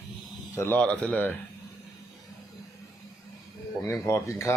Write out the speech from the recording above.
จะรอดเอาซะเลย ผมยังพอกินข้าว